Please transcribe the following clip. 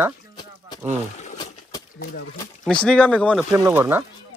नोंसिनि गामिखौ मा होनो? प्रेमनगर ना?